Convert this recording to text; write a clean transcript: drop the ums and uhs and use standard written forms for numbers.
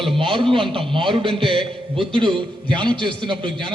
మారులు అంటాం. మారుడు అంటే బుద్ధుడు ధ్యానం చేస్తున్నప్పుడు జ్ఞాన.